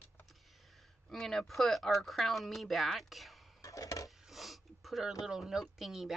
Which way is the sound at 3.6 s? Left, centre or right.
Left.